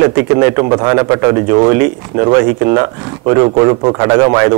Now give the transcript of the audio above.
എത്തിക്കുന്ന ഏറ്റവും പ്രധാനപ്പെട്ട ഒരു ജോലി നിർവഹിക്കുന്ന ഒരു കൊഴുപ്പ് ഘടകമായത്.